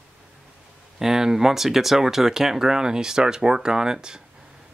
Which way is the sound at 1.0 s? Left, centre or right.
Centre.